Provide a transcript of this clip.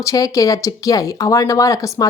છે કે આ જગ્યાએ અવારનવાર અકસ્માત.